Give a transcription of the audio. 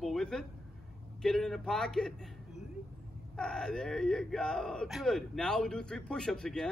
With it. Get it in a pocket. Ah, there you go. Good. Now we do 3 push-ups again.